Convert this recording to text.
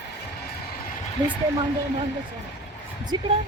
नुसते मांग मांग जिकडं.